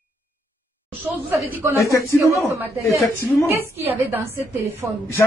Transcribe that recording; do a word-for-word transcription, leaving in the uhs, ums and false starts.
Chose. Vous avez dit qu'on a confisqué votre matériel. Effectivement. Qu'est-ce qu'il y avait dans ce téléphone?